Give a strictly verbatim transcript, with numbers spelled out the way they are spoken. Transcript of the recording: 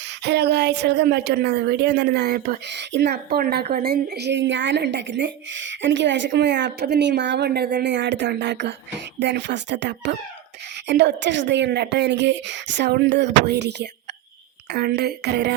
Hello guys, welcome back to another video. എന്നാണ് ഞാനിപ്പോൾ ഇന്ന് അപ്പം ഉണ്ടാക്കുവാണ്. പക്ഷേ ഞാൻ ഉണ്ടാക്കുന്നത്, എനിക്ക് വിശക്കുമ്പോൾ ഞാൻ അപ്പം തന്നെ ഈ മാവ് ഉണ്ടായിരുന്നതുകൊണ്ട് ഞാൻ എടുത്ത് ഉണ്ടാക്കുക. ഇതാണ് ഫസ്റ്റത്തെ അപ്പം. എന്റെ ഒച്ച ശ്രദ്ധിക്കണ്ട കേട്ടോ, എനിക്ക് സൗണ്ട് പോയിരിക്കുക, അതുകൊണ്ട് കരകര.